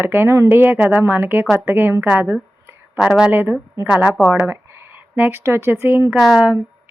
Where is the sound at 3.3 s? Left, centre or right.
Right.